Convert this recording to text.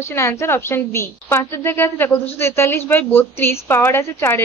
Question answer option B. পাঁচের দাগে আছে দেখো 243/32 পাওয়ার আছে 4।